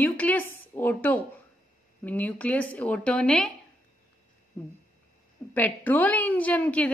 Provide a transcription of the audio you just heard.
Nucleus auto ने petrol engine की।